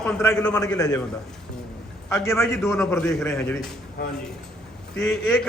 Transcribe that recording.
15 کلو من کے لے جائے بندہ۔ اگے بائی جی 2 نمبر دیکھ رہے ہاں جیہڑی۔ ہاں جی۔ تے ایہہ۔